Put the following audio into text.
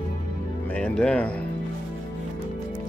Man down.